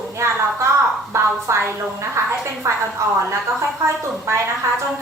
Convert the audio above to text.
เนี่ยเราก็เบาไฟลงนะคะ ให้เป็นไฟอ่อนๆ แล้วก็ค่อยๆ ตุ๋นไปนะคะ จน